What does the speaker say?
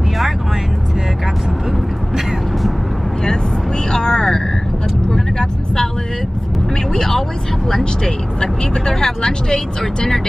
We are going to grab some food. Yes, we are. We're gonna grab some salads. I mean, we always have lunch dates. Like, we either have lunch dates or dinner dates.